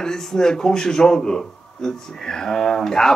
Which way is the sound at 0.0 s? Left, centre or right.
Centre.